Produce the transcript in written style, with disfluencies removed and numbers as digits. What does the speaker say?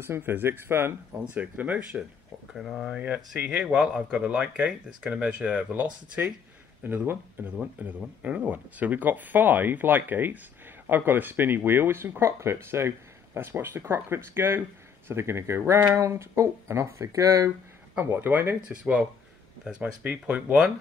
Some physics fun on circular motion. What can I see here? Well, I've got a light gate that's going to measure velocity. Another one, another one, another one, another one. So we've got 5 light gates. I've got a spinny wheel with some croc clips. So let's watch the croc clips go. So they're going to go round. Oh, and off they go. And what do I notice? Well, there's my speed, 0.1.